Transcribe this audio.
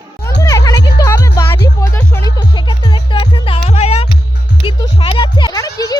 বন্ধুরা, এখানে কিন্তু হবে বাজি প্রদর্শনী। তো সেক্ষেত্রে দেখতে পাচ্ছেন দাদা ভাইরা কিন্তু সাজাচ্ছে। এখানে কি কি